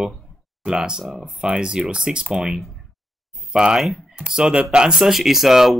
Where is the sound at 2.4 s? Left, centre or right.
Centre.